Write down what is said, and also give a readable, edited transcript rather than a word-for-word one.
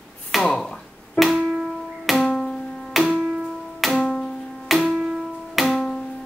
4.